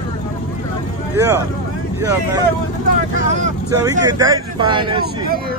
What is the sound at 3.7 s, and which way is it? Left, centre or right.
Speech, centre.